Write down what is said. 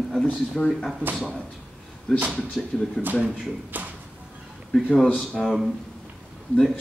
And this is very apposite, this particular convention, because next